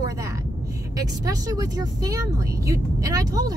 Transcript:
that, especially with your family. And I told